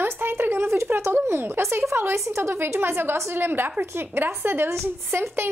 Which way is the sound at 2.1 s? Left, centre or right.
Right.